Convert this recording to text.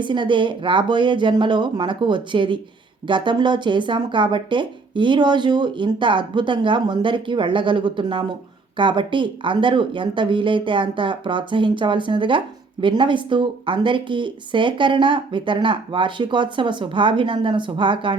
చేసినదే రాబోయే జన్మలో మనకు వచ్చేది. గతంలో చేశాము కాబట్టే ఈరోజు ఇంత అద్భుతంగా ముందరికి వెళ్ళగలుగుతున్నాము. కాబట్టి అందరూ ఎంత వీలైతే అంత ప్రోత్సహించవలసినదిగా విన్నవిస్తూ అందరికీ సేకరణ వితరణ వార్షికోత్సవ శుభాభినందన శుభాకాంక్ష.